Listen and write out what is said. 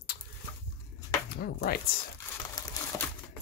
All right.